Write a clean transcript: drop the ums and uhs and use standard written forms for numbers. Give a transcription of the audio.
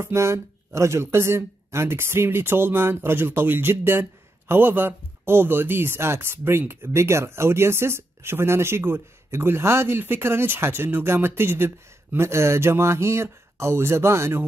Man، رجل قزم، and extremely tall man، رجل طويل جدا. However، although these acts bring bigger audiences، شوف هنا شو يقول، يقول هذه الفكرة نجحت، انه قامت تجذب جماهير أو زبائن.